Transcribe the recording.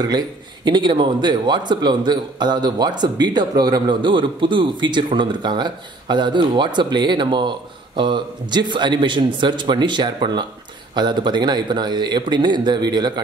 நண்பர்களே, இன்றைக்கி நம்ம வந்து வாட்ஸ்அப்பில் வந்து, அதாவது வாட்ஸ்அப் பீட்டா ப்ரோக்ராமில் வந்து ஒரு புது ஃபீச்சர் கொண்டு வந்திருக்காங்க. அதாவது வாட்ஸ்அப்லேயே நம்ம GIF animation search பண்ணி ஷேர் பண்ணலாம். அதாவது பார்த்தீங்கன்னா இப்போ நான் இது எப்படின்னு இந்த வீடியோவில்.